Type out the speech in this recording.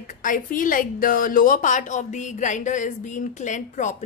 I feel like the lower part of the grinder is being cleansed properly.